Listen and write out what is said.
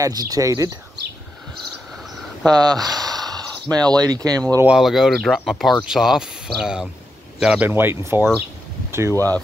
Agitated. Mail lady came a little while ago to drop my parts off that I've been waiting for to